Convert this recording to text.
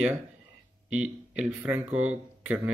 Y el Franco.